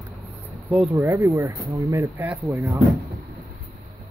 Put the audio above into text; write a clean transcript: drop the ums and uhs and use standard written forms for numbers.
Clothes were everywhere, and we made a pathway now.